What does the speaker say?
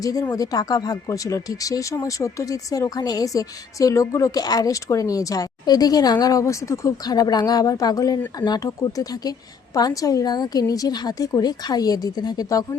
নিজেদের মধ্যে টাকা ভাগ করছিল। ঠিক সেই সময় সত্যজিৎ স্যার ওখানে এসে সেই লোকগুলোকে অ্যারেস্ট করে নিয়ে যায়। এদিকে রাঙার অবস্থা তো খুব খারাপ। রাঙা আবার পাগলের নাটক করতে থাকে। পাঞ্চালি রাঙাকে নিজের হাতে করে খাইয়ে দিতে থাকে। তখন।